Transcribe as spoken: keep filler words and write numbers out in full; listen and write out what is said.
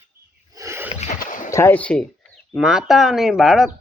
થાય છે. માતા અને બાળક.